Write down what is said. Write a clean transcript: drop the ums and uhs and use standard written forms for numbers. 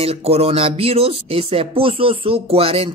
El coronavirus y se puso su cuarentena.